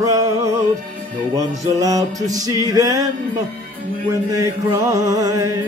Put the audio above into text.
Proud. No one's allowed to see them when they cry.